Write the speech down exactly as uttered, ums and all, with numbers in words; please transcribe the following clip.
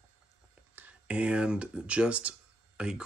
And just a